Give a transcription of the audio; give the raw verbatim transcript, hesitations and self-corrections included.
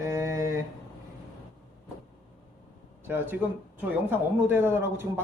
자, 지금 저 영상 업로드 해달라고 지금 막.